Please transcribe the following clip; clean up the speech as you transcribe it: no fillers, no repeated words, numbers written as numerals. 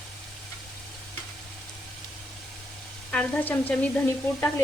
अर्धा चमचा मी धनेपूड टाकले.